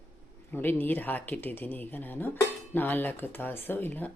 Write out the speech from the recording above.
ನೋಡಿ, ನೀರು ಹಾಕಿಟ್ಟಿದ್ದೀನಿ. ಈಗ ನಾನು 4 ತಾಸು ಇಲ್ಲ.